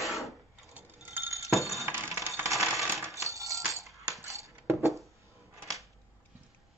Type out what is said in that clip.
(no speech)